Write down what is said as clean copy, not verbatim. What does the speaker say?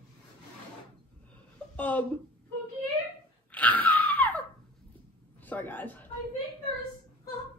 Cookie? Sorry guys. I think there's.